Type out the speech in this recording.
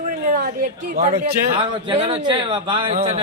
అది ఎక్కి. వాడొచ్చే. జగన్ వచ్చే బాగా.